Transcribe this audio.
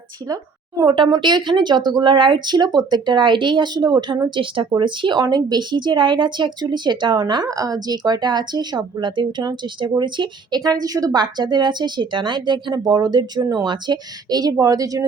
ছিল। মোটামুটি ওইখানে যতগুলো রাইড ছিল প্রত্যেকটা রাইডেই আসলে ওঠানোর চেষ্টা করেছি। অনেক বেশি যে রাইড আছে অ্যাকচুয়ালি সেটাও না, যে কয়টা আছে সবগুলাতেই উঠানোর চেষ্টা করেছি। এখানে যে শুধু বাচ্চাদের আছে সেটা না, এটা এখানে বড়দের জন্যও আছে। এই যে বড়দের জন্য।